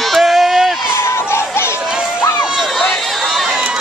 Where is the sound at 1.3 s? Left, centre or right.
Left.